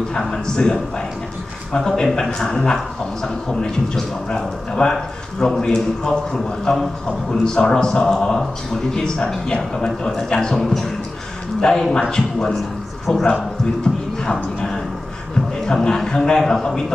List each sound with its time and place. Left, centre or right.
0.1 s a man's voice: centre
1.8 s a man's voice: centre
11.9 s a man's voice: centre
14.2 s a sound: centre
15.6 s a man's voice: centre